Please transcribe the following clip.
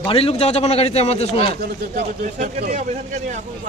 বাড়ির লোক যাওয়া যাবে না গাড়িতে আমাদের সঙ্গে।